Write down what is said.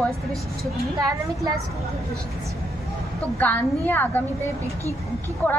বয়স থেকে শিখছো তুমি? গান আমি ক্লাস 2 থেকে শিখছি। তো গান নিয়ে আগামীতে কি কি করা?